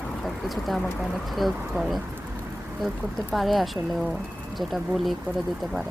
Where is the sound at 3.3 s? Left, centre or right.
Centre.